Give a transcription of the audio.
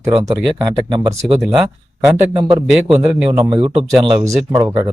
ಇರುವಂಥವ್ರಿಗೆ contact number ಸಿಗೋದಿಲ್ಲ. Contact number ಬೇಕು ಅಂದರೆ ನೀವು ನಮ್ಮ YouTube channel visit ಮಾಡಬೇಕಾಗುತ್ತೆ.